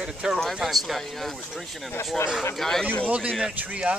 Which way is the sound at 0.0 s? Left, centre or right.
Centre.